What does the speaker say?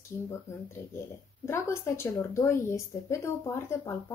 Schimbă între ele. Dragostea celor doi este, pe de o parte, palpabilă.